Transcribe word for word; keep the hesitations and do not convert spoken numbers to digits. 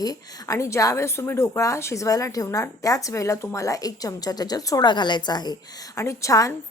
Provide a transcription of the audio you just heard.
आणि ज्यावेळेस तुम्ही ढोकळा शिजवायला ठेवणार त्याच वेळेला तुम्हाला एक चमचा त्याच्यात सोडा घालायचा आहे आणि छान.